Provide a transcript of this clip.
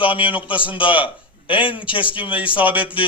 İslamiye noktasında en keskin ve isabetli.